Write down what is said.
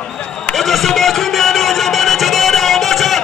Ɔtɔ so baako mmienu, ɔgyina bɔ ne nkyɛn bɔ da ɔbɔhyɛ.